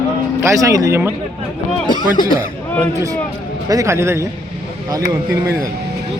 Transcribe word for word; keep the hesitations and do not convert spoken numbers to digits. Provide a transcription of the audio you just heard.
काय सांगितली किंमत? पंचवीस हजार. पंचवीस. कधी खाली झाली? खाली होऊन तीन महिने झाले.